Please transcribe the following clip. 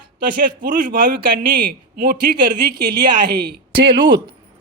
तसेच पुरुष भाविकांनी मोठी गर्दी केली आहे. सेलूत.